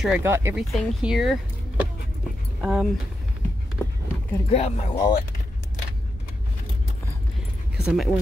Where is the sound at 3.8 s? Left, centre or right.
Centre.